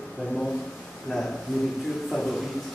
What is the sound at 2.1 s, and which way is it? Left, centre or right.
Speech, centre.